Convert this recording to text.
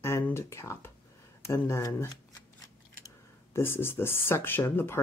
End cap. And then this is the section, the part.